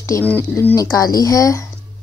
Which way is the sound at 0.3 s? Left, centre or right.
Left.